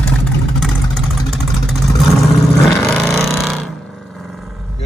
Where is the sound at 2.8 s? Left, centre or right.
Centre.